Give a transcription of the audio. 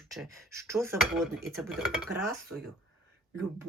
Чи що завгодно, і це буде окрасою любого.